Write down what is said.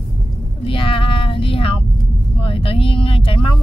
Lia đi học rồi tự nhiên chảy máu.